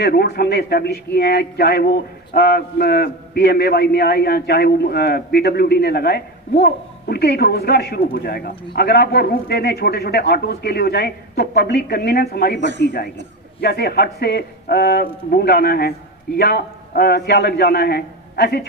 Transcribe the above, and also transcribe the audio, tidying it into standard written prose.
Roads हमने establish किए हैं, चाहे वो PMAY में आए या चाहे वो PWD ने लगाए, वो उनके एक रोजगार शुरू हो जाएगा। अगर आप वो रूट दे दें, छोटे छोटे ऑटोज के लिए हो जाएं, तो पब्लिक कन्वीनियंस हमारी बढ़ती जाएगी। जैसे हट से बूंद आना है या सियालक जाना है, ऐसे।